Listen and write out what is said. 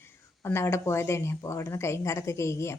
ഒന്നവിടെ പോയതേനി. അപ്പോൾ അവിടെ നിന്ന് കൈയും കാലൊക്കെ കഴുകി.